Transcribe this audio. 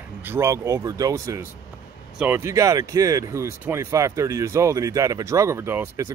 Drug overdoses. So if you got a kid who's 25, 30 years old and he died of a drug overdose, it's a